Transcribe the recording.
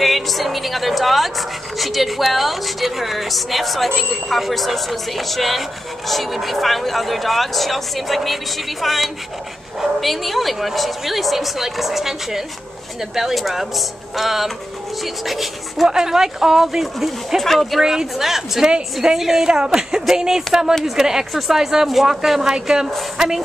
Very interested in meeting other dogs. She did well. She did her sniff, so I think with proper socialization, she would be fine with other dogs. She also seems like maybe she'd be fine being the only one. She really seems to like this attention and the belly rubs. Well, and like all the pit bull breeds, they need someone who's going to exercise them, walk them, hike them. I mean,